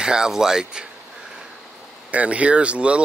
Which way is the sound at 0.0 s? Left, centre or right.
Centre.